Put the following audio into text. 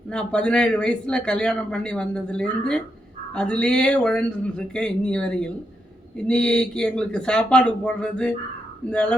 நான் 17 வயசில் கல்யாணம் பண்ணி வந்ததுலேருந்து அதுலேயே உழன்றுருக்கேன் இன்னி வரையில். இன்றைக்கி எங்களுக்கு சாப்பாடு போடுறது இந்த அளவு.